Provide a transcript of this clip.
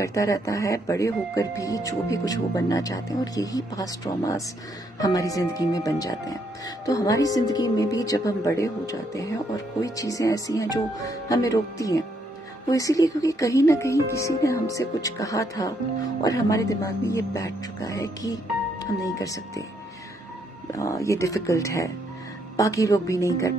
करता रहता है बड़े होकर भी जो भी कुछ वो बनना चाहते हैं, और यही पास्ट ट्रॉमास हमारी ज़िंदगी में बन जाते हैं। तो हमारी ज़िंदगी में भी जब हम बड़े हो जाते हैं और कोई चीज़ें ऐसी हैं जो हमें रोकती हैं, वो इसीलिए क्योंकि कहीं ना कहीं किसी ने हमसे कुछ कहा था और हमारे दिमाग में ये बैठ चुका है कि हम नहीं कर सकते, ये डिफ़िकल्ट है, बाकी लोग भी नहीं कर।